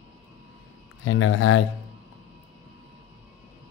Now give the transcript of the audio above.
N2.